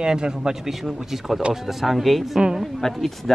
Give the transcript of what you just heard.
Entrance of Machu Picchu, which is called also the Sun Gate, but it's the